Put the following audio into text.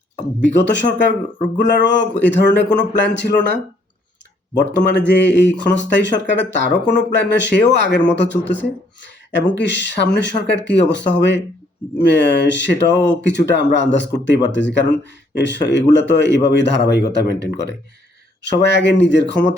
বিগত সরকারগুলোরও এ ধরনের কোনো প্ল্যান ছিল না। বর্তমানে যে এই ক্ষণস্থায়ী সরকারের তারও কোনো প্ল্যান নেই, সেও আগের মতো চলতেছে। এবং কি সামনের সরকার কী অবস্থা হবে সেটাও কিছুটা আমরা আন্দাজ করতেই পারতেছি, কারণ এগুলা তো এভাবেই ধারাবাহিকতা মেনটেন করে। সবাই আগে নিজের ক্ষমতা।